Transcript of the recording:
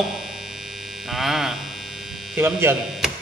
Khi bấm dừng.